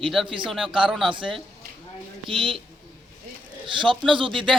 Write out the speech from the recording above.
এটার পিছনে কারণ আছে কি, স্বপ্ন যদি।